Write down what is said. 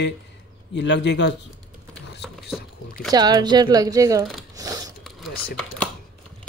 ये लग जाएगा, चार्जर लग जाएगा। वैसे बता।